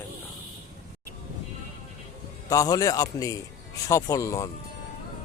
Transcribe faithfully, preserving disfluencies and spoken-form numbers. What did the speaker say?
না, তাহলে আপনি সফল নন।